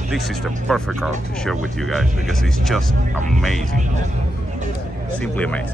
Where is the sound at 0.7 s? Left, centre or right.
Centre.